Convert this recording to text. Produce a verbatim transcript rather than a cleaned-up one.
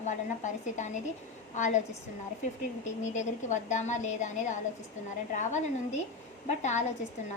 వాళ్ళన్న పరిస్థితి అనేది ఆలోచిస్తున్నారు. ఫిఫ్టీ ఫిఫ్టీ మీ దగ్గరికి వద్దామా లేదా అనేది ఆలోచిస్తున్నారు. అంటే రావాలని ఉంది, బట్ ఆలోచిస్తున్నారు.